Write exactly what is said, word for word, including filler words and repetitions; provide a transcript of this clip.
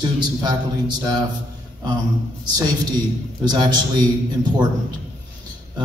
Students and faculty and staff, um, safety was actually important.